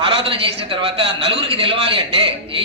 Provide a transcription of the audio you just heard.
ఆరాధన చేసిన తర్వాత నలుగురికి తెలవాలి అంటే.